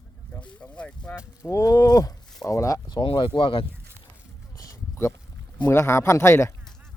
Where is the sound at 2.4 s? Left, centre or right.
Left.